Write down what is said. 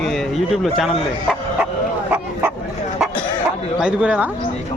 యూట్యూబ్లో ఛానల్. ఐదుగురేనా?